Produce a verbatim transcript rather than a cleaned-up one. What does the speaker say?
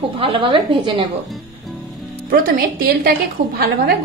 খুব ভালোভাবে ভেজে নেব। প্রথমে তেলটাকে খুব ভালোভাবে।